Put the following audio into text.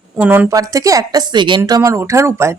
উনুন পাড় থেকে একটা সেকেন্ডও আমার ওঠার উপায়।